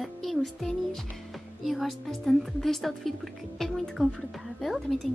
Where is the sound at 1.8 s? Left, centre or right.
Centre.